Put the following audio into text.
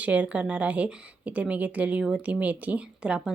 Share करणार आहे. इथे मी घेतलेली होती मेथी, तर आपण.